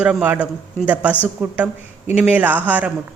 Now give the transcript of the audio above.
வாடும் இந்த பசுக்கூட்டம் இனிமேல் ஆகாரம்.